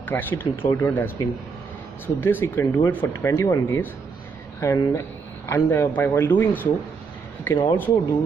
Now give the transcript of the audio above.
Crush it and throw it in a dustbin. So this you can do it for 21 days, and while doing so, you can also do